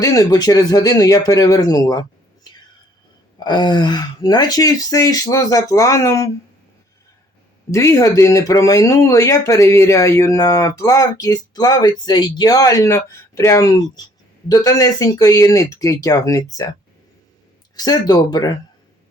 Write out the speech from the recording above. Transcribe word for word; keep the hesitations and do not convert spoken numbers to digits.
Годину, бо через годину я перевернула. Е, наче й все йшло за планом. Дві години промайнуло, я перевіряю на плавкість, плавиться ідеально, прям до тонесенької нитки тягнеться. Все добре.